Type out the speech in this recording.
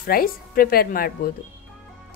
Rice prepare ಮಾಡ್ಬೋದು.